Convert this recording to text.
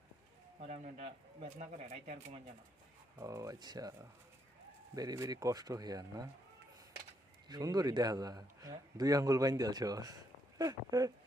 পরে আপনার এটা বেদনা করে, রাইতে আর কমান জানা। ও আচ্ছা, ভেরি ভেরি কষ্ট হইয়া না? সুন্দরই দেখা যায়। হ্যাঁ। দুই আঙ্গুল বাইন দিয়াছ।